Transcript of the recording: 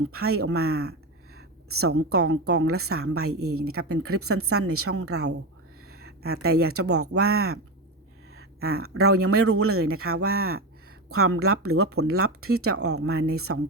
ไพ่ออกมา 2 กองกองละ 3 ใบเองนะคะเป็นคลิปสั้นๆในช่องเรา แต่อยากจะบอกว่า เรายังไม่รู้เลยนะคะว่าความลับหรือว่าผลลัพธ์ที่จะออกมาใน2